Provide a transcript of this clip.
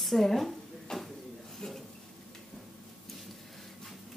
С.